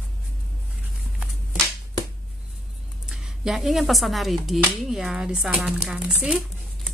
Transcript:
Yang ingin personal reading ya disarankan sih.